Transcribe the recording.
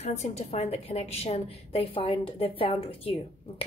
Can't seem to find the connection they've found with you. Okay.